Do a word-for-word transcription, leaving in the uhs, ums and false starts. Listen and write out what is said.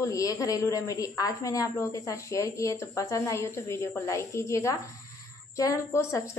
ये घरेलू रेमेडी आज मैंने आप लोगों के साथ शेयर की है, तो पसंद आई हो तो वीडियो को लाइक कीजिएगा, चैनल को सब्सक्राइब।